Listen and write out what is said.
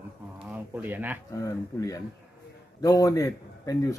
อ๋อหลวงปู่เหรียญนะ เออหลวงปู่เหรียญ โดนเนี่ยเป็นอยู่